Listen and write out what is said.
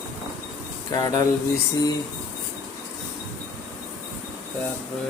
কাঁঠাল বিচি, তারপরে।